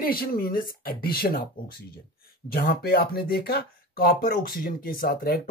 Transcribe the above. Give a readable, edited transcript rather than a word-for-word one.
Oxidation means addition of oxygen. जहां पे आपने देखा कॉपर ऑक्सीजन के साथ रिएक्ट।